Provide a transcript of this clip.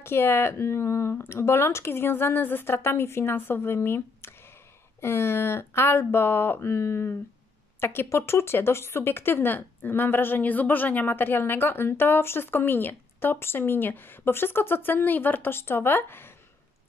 Takie bolączki związane ze stratami finansowymi albo takie poczucie dość subiektywne, mam wrażenie, zubożenia materialnego, to wszystko minie, to przeminie, bo wszystko, co cenne i wartościowe,